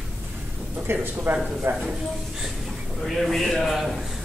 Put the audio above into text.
Okay, let's go back to the back. Okay, we had.